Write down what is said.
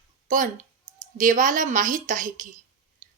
पण देवाला माहीत आहे की.